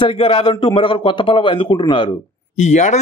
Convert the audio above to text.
సరిగ్గా రాదంటూ మరొకరు కొత్త పల్లవి అందుకుంటున్నారు. ఈ ఏడాది.